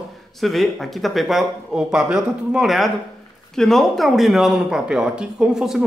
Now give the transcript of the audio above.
Você vê, aqui tá o papel tá tudo molhado, que não tá urinando no papel. Aqui como fosse no